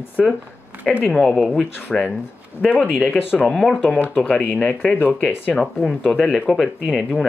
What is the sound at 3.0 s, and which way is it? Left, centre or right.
Speech, left.